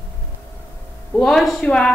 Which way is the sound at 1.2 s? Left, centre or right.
Centre.